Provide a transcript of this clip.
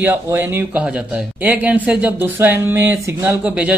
या ONU कहा जाता है। एक एंड से जब दूसरा एंड में सिग्नल को भेजा।